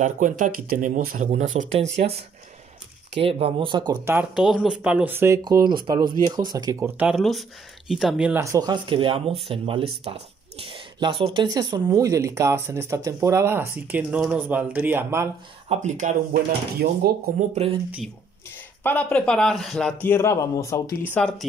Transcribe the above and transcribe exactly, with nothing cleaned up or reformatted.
Dar cuenta, aquí tenemos algunas hortensias que vamos a cortar todos los palos secos, los palos viejos, hay que cortarlos, y también las hojas que veamos en mal estado. Las hortensias son muy delicadas en esta temporada, así que no nos valdría mal aplicar un buen antihongo como preventivo. Para preparar la tierra vamos a utilizar